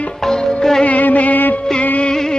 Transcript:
കൈനീട്ടി.